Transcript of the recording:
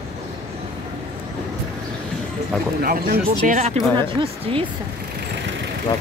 Tribunal de Justiça. Tribunal de Justiça.